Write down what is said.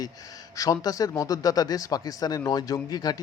সন্ত্রাসের মদতদাতা দেশ পাকিস্তানের 9 জঙ্গি ঘাঁটি।